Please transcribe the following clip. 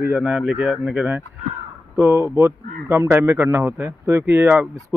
जाना है, लेके आने के है, तो बहुत कम टाइम में करना होता है। तो ये आप इसको।